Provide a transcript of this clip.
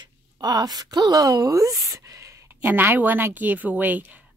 of clothes, and I want to give away.